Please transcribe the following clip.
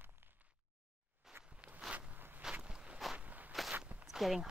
It's getting